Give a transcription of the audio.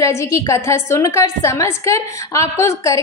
जी की कथा सुनकर समझकर आपको कर।